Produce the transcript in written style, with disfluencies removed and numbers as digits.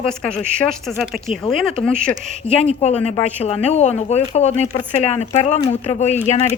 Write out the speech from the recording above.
Скажу, що ж це за такі глини, тому що я ніколи не бачила неонової холодної порцеляни, перламутрової. Я навіть